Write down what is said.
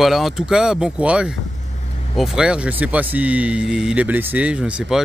Voilà, en tout cas, bon courage au frère. Je ne sais pas s'il est blessé, je ne sais pas.